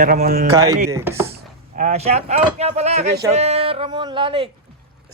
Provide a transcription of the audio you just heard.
Ramon Lalik. Kydex. Shout out nga pala Sige, kay Sir Ramon Lalik.